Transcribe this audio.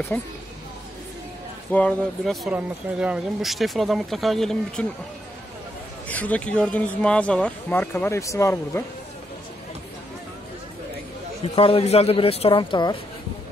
Telefon. Bu arada biraz sonra anlatmaya devam edeyim. Bu Steffel'a da mutlaka gelin. Bütün şuradaki gördüğünüz mağazalar, markalar hepsi var burada. Yukarıda güzel de bir restoran da var.